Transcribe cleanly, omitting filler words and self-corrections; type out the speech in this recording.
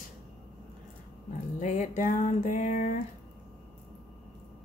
I lay it down there.